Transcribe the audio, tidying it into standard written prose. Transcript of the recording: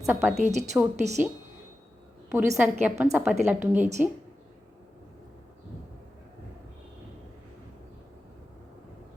चपाती ह्याची छोटीशी पुरीसारखी आपण चपाती लाटून घ्यायची.